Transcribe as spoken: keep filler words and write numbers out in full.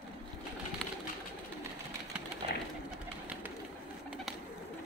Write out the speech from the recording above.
(no speech)